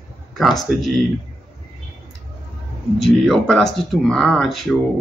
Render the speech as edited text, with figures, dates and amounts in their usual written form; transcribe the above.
Casca de ou um pedaço de tomate ou